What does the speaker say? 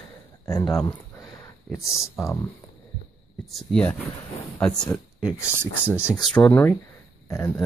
And it's extraordinary and an